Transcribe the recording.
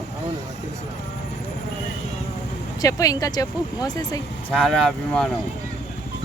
చెప్పు, ఇంకా చెప్పు, మోసేసాయి. చాలా అభిమానం.